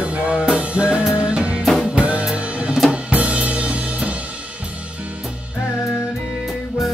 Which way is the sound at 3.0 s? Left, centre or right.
Right.